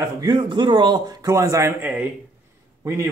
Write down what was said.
Methylglutaryl coenzyme A. We need